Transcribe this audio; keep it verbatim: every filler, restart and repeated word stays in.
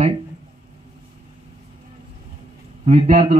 విద్యార్థులు.